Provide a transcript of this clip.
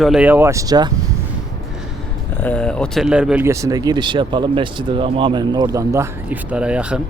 Şöyle yavaşça oteller bölgesine giriş yapalım. Mescid-i Gamame'nin oradan da iftara yakın.